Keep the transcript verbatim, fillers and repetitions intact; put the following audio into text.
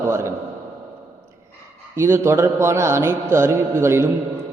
காட்டுவார்கள். இது தொடர்பான அனைத்து அறிவிப்புகளிலும்.